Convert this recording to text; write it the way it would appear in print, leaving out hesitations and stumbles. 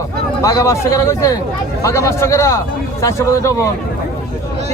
বাঘা 500 কেরা কইছে, বাঘা 500 কেরা, 450 ডবল।